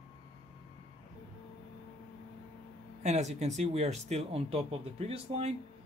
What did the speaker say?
And as you can see, we are still on top of the previous line.